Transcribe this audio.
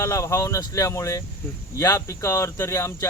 भाव नसल्यामुळे या पिकावर तरी आमच्या.